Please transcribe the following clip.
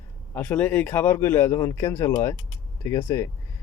আসলে এই খাবারগুলো যখন ক্যান্সেল হয়, ঠিক আছে,